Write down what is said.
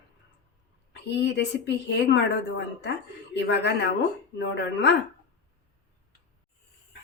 ಈ ರೆಸಿಪಿ ಹೇಗೆ ಮಾಡೋದು ಅಂತ ಇವಾಗ ನಾವು ನೋಡೋಣವಾ.